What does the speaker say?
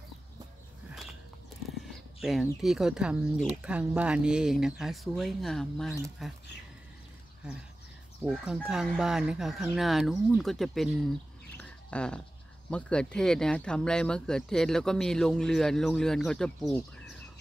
แปลงที่เขาทำอยู่ข้างบ้านนี้เองนะคะ สวยงามมากนะคะ ค่ะ ปลูกข้างๆบ้านนะคะ ข้างหน้านู้นก็จะเป็น มะเขือเทศนะทำไรมะเขือเทศ แล้วก็มีโรงเรือนโรงเรือนเขาจะปลูก